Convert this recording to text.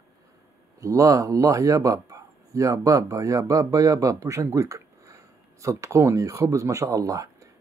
الله الله يا بابا يا بابا يا بابا يا بابا، واش نقول لكم، صدقوني خبز ما شاء الله.